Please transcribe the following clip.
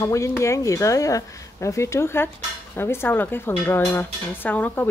Không có dính dáng gì tới phía trước hết. Ở phía sau là cái phần rời mà sau nó có.